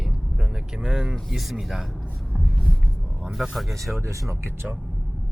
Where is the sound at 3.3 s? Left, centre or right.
Centre.